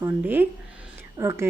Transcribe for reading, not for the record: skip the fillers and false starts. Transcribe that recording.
Sonde. Oke.